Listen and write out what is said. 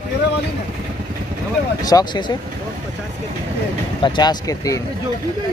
Socks कैसे? 50 के 3।